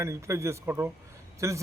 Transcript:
Utilise చేసుకోవడం, చిన్న.